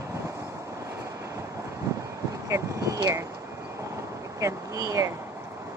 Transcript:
You can hear. You can hear.